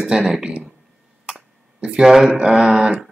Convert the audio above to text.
Than 18. If you are